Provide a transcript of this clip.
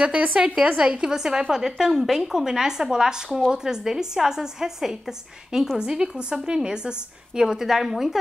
Eu tenho certeza aí que você vai poder também combinar essa bolacha com outras deliciosas receitas, inclusive com sobremesas, e eu vou te dar muitas